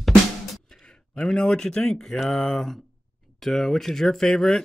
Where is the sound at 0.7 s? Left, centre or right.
Centre.